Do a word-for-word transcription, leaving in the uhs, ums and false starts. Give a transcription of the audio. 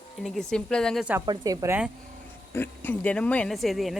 இன்றைக்கி சிம்பிளாக தாங்க சாப்பாடு செய்ய போகிறேன். தினமும் என்ன செய்யுது என்ன.